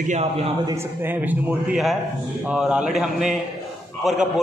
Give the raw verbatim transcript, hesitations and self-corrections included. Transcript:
देखिए आप यहाँ पे देख सकते हैं विष्णु मूर्ति है और ऑलरेडी हमने ऊपर का।